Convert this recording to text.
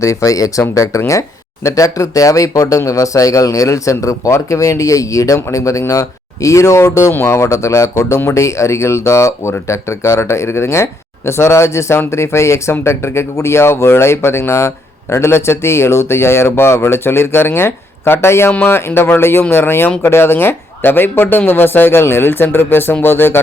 35 XM டிராக்டருங்க. இந்த tractor தேவைப்படும் விவசாயிகள் நேரில் சென்று பார்க்க வேண்டிய இடம் அப்படின்னு பார்த்தீங்கன்னா, ஈரோடு மாவட்டத்தில் கொடுமுடி அருகில் தான் ஒரு டிராக்டர் காரட்டாக இருக்குதுங்க. இந்த ஸ்வராஜ் 735 XM tractor கேட்கக்கூடிய விலை பார்த்தீங்கன்னா 2,75,000 ரூபாய் விலை சொல்லியிருக்காருங்க. கட்டாயமாக இந்த விலையும் நிர்ணயம் கிடையாதுங்க. தேவைப்படும் விவசாயிகள் நேரில் சென்று பேசும்போது.